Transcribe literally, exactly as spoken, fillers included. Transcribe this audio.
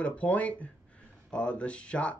A point. Uh, the shot